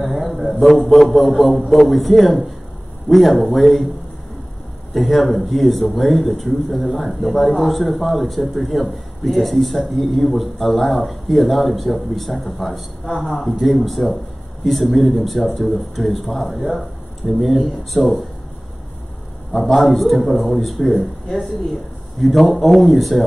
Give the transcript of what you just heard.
Handbasket. But with him, we have a way to heaven. He is the way, the truth, and the life. Nobody goes to the Father except through him, because he allowed himself to be sacrificed. Uh-huh. He gave himself, he submitted himself to his Father. Yeah. Amen. Yeah. So our body is the temple of the Holy Spirit. Yes, it is. You don't own yourself.